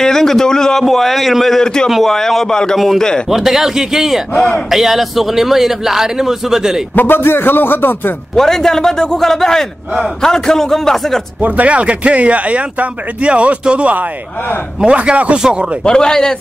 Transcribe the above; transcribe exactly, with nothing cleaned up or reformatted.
Ciidanka dawladda oo buwaayan ilma edeertiyo muwaayan oo baalgamuunde. War dagaalkii Kenya ciyaala suuqnimo iyo naflacaarinimo isu bedelay. Ma badiyay kalluun ka doonteen? War intaan badda ku kala baxayn hal kalluun kama baxsan karto. War dagaalka Kenya ayaantaanba cidiyaha hoostoodu ahaaye, ma wax kalaa ku soo kordhay? War waxay.